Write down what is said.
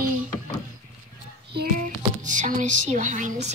Here, so I'm going to see behind the